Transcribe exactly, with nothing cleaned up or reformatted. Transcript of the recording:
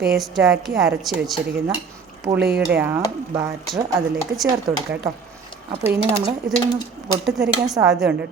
പേസ്റ്റാക്കി അരച്ച് വെച്ചിരിക്കുന്ന പുളിയുടെ ആ ബാറ്റർ അതിലേക്ക് ചേർത്ത് കൊടുക്കുക കേട്ടോ. അപ്പോൾ ഇനി നമ്മൾ ഇതൊന്ന് പൊട്ടിത്തെറിക്കാൻ സാധ്യതയുണ്ട്.